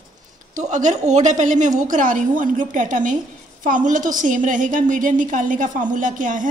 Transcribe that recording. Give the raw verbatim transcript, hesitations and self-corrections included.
तो अगर ओड है, पहले मैं वो करा रही हूँ अनग्रुप डाटा में, फार्मूला तो सेम रहेगा। मीडियन निकालने का फार्मूला क्या है?